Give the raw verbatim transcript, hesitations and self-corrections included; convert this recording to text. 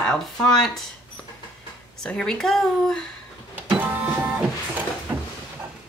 Font. So here we go.